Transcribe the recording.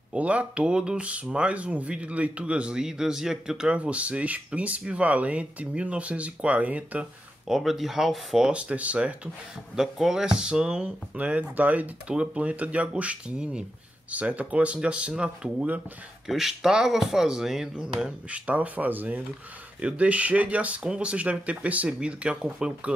Olá a todos, mais um vídeo de leituras lidas e aqui eu trago a vocês Príncipe Valente, 1940, obra de Hal Foster, certo? Da coleção, né, da editora Planeta de Agostini, certo? A coleção de assinatura que eu estava fazendo, né? Eu deixei de, como vocês devem ter percebido, que acompanha o canal.